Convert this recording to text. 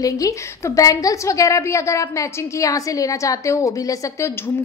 मिलेंगी। तो बैंगल्स वगैरह भी अगर आप मैचिंग की यहाँ से लेना चाहते हो वो भी ले सकते हो।